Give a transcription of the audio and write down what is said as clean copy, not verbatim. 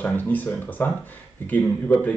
Wahrscheinlich nicht so interessant. Wir geben einen Überblick.